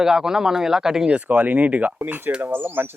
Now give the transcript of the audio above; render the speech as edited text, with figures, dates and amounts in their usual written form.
కాకుండా మనం ఇలా కటింగ్ చేసుకోవాలి నీట్గా. ప్రూనింగ్ చేయడం వల్ల మంచి.